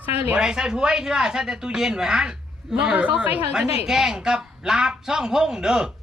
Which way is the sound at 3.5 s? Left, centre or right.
Centre.